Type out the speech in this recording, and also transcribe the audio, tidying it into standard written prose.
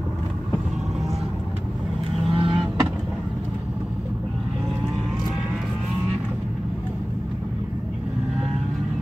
(no speech)